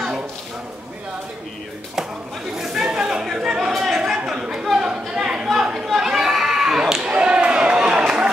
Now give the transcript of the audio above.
Claro, ¿no? Y para nosotros.